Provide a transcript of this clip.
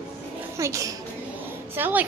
Like, is that like